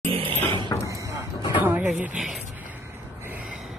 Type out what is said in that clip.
Oh, I gotta get big.